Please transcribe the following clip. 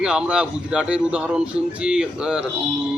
আমরা গুজরাটের উদাহরণ শুনছি।